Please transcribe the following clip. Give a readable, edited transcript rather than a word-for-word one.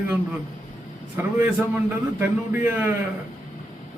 ஒன்று இருக்கு. சர்வதேசம்ன்றது தன்னுடைய